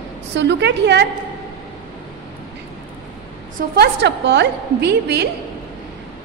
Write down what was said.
So look at here. So first of all, we will